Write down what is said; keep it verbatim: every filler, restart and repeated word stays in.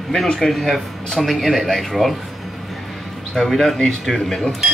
The middle's going to have something in it later on, so we don't need to do the middle.